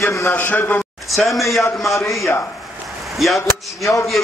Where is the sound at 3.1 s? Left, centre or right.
Centre.